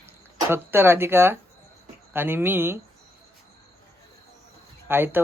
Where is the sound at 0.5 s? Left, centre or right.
Centre.